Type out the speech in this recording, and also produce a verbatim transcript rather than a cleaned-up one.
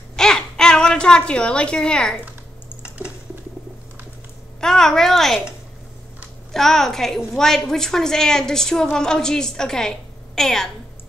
Ann, Ann, I want to talk to you. I like your hair. Oh, really? Oh, okay. What? Which one is Ann? There's two of them. Oh, geez. Okay. Ann.